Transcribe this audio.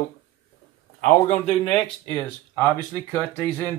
All we're going to do next is obviously cut these in.